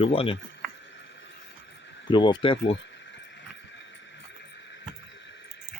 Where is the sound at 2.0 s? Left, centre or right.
Centre.